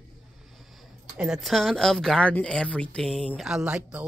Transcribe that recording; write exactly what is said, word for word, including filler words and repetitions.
And a ton of garden everything. I like those.